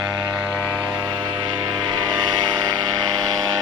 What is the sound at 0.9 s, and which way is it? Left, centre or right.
Mains hum, right.